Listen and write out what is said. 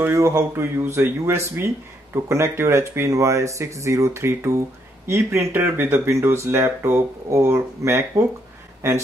Show you how to use a USB to connect your HP Envy 6032 ePrinter with a Windows laptop or MacBook and